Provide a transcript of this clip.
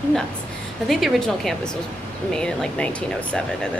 Nuts. I think the original campus was made in like 1907, and